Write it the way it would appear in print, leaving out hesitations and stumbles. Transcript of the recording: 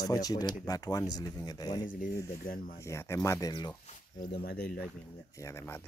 Four children, but one is living with the One is living with the grandmother. Yeah, the mother-in-law. So the mother-in-law, I mean, yeah. Yeah, the mother.